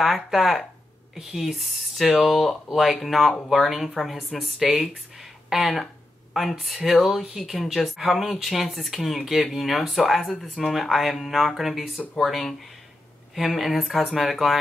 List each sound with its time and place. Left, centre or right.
0.0 s speech: centre
1.1 s speech: centre